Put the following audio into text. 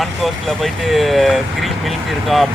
கோஸ்ட்டில் போயிட்டு cream milk இருக்கா?